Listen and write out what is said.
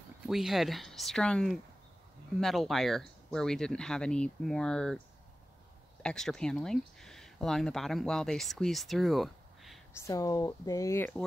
We had strung metal wire where we didn't have any more extra paneling along the bottom while they squeezed through. So they